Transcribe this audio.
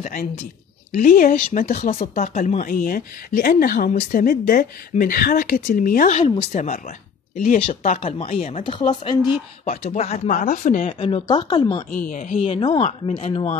عندي. ليش ما تخلص الطاقة المائية؟ لأنها مستمدة من حركة المياه المستمرة. ليش الطاقة المائية ما تخلص عندي؟ واعتبر بعد ما عرفنا أنه الطاقة المائية هي نوع من أنواع.